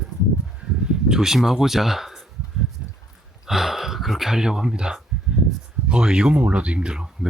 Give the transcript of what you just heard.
조심하고자 그렇게 하려고 합니다. 이것만 올라도 힘들어.